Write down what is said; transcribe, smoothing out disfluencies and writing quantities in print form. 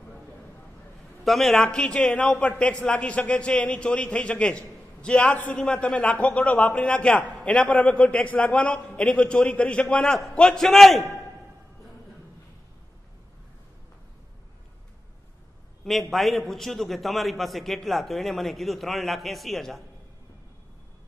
તમે રાખી છે એના ઉપર ટેક્સ લાગી શકે છે, એની ચોરી થઈ શકે છે. જે આજ સુધીમાં તમે લાખો કરોડો વાપરી નાખ્યા એના પર હવે કોઈ ટેક્સ લાગવાનો, એની કોઈ ચોરી કરી શકવાના? કોઈ જ નહીં. મેં એક ભાઈને પૂછ્યું હતું કે તમારી પાસે કેટલા, તો એણે મને કીધું 3,80,000.